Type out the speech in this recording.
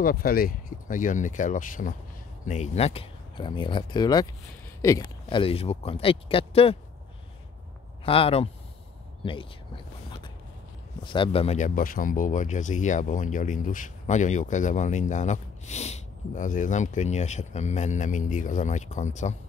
Felé, itt meg jönni kell lassan a négynek, remélhetőleg. Igen, elő is bukkant. 1, 2, 3, 4, megvannak. Na, ebbe megy ebbe a sambóba a Jazzy, hiába mondja Lindus. Nagyon jó keze van Lindának, de azért nem könnyű esetben menne mindig az a nagy kanca.